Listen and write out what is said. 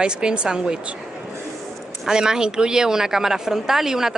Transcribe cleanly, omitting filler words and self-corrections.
Ice Cream Sandwich. Además incluye una cámara frontal y una